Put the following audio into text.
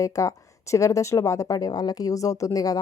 లేక చివరి దశలో బాధపడే వాళ్ళకి యూజ్ అవుతుంది కదా.